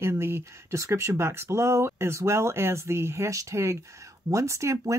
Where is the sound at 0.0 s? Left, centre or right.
Right.